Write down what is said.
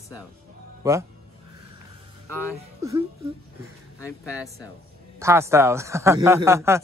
Out. What? I'm passed out. Passed out.